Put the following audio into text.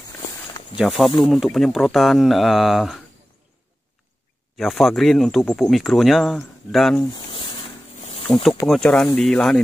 Java Bloom untuk penyemprotan, Java Green untuk pupuk mikronya, dan untuk pengocoran di lahan.